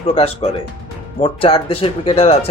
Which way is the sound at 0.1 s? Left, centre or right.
Left.